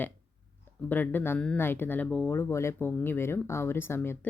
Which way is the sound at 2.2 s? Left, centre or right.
Left.